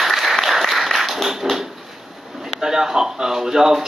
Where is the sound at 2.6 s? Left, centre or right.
Centre.